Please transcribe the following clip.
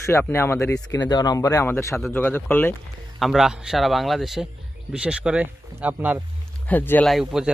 আপনি আমাদের স্ক্রিনে দেওয়া নম্বরে আমাদের সাথে যোগাযোগ করলে আমরা সারা বাংলাদেশে, বিশেষ করে আপনার জেলায়, উপজেলা।